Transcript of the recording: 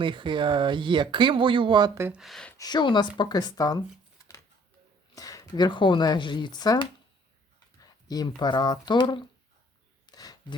Них є ким воювати. Що у нас Пакистан? Верховна жриця, імператор.